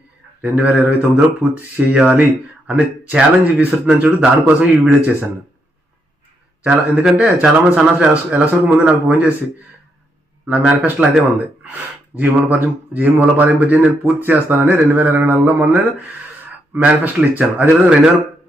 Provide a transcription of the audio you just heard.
2029లో పూర్తి చేయాలి అనే ఛాలెంజ్ విసురుతున్నాను చూడు, దానికోసం ఈ వీడియో చేశాను. ఎందుకంటే చాలామంది సన్నాసులు ఎలక్షన్కి ముందు నాకు ఫోన్ చేసి, నా మేనిఫెస్టోలో అదే ఉంది, జీ మూలపాలెం బ్రిడ్జి నేను పూర్తి చేస్తానని 2024లో మొన్న మేనిఫెస్టోలు ఇచ్చాను. అదేవిధంగా 2000